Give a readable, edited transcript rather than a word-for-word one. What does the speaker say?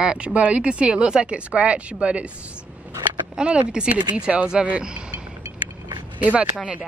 But you can see it looks like it's scratched, but it's, I don't know if you can see the details of it. If I turn it down.